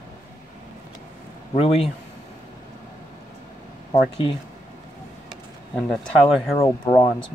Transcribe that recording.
Rui, Marquee, and a Tyler Herro bronze.